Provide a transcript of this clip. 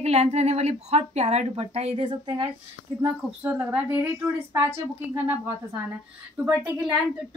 Length रहने वाली बहुत प्यारा दुपट्टा है, ये देख सकते हैं गाइस कितना खूबसूरत लग रहा है। Ready to dispatch है, बुकिंग करना बहुत आसान है। दुपट्टे की लेंथ।